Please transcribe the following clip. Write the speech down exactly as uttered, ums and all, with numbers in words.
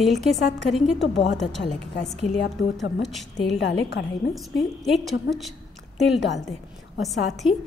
तेल के साथ करेंगे तो बहुत अच्छा लगेगा। इसके लिए आप दो चम्मच तेल डालें कढ़ाई में, उसमें एक चम्मच तिल डाल दें और साथ ही।